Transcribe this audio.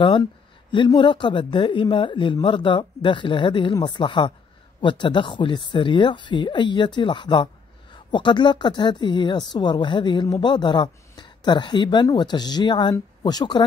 للمراقبة الدائمة للمرضى داخل هذه المصلحة والتدخل السريع في أي لحظة. وقد لاقت هذه الصور وهذه المبادرة ترحيبا وتشجيعا وشكرا.